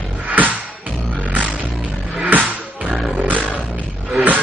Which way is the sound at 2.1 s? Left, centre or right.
Right.